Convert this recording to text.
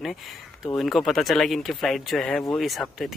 तो इनको पता चला कि इनकी फ़्लाइट जो है वो इस हफ्ते थी।